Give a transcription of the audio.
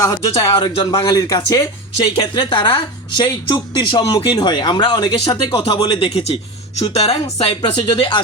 সাহায্য চায় আরেকজন বাঙালির কাছে, সেই ক্ষেত্রে তারা সেই চুক্তির সম্মুখীন হয়। আমরা অনেকের সাথে কথা বলে দেখেছি। সুতরাং সাইপ্রাসে যদি